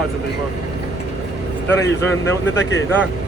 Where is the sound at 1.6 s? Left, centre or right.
Centre.